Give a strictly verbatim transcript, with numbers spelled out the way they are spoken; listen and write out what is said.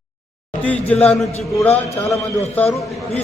ప్రతి జిల్లా నుంచి కూడా చాలామంది వస్తారు. ఈ.